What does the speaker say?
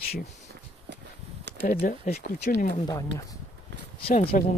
Ed escursioni in montagna, senza.